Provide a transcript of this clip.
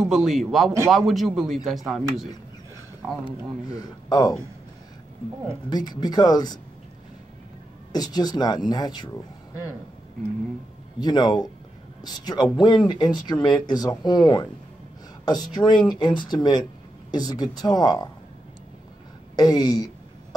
Believe? Why would you believe that's not music? I don't want to hear it. Oh, because it's just not natural. Mm-hmm. You know, a wind instrument is a horn. A string instrument is a guitar. A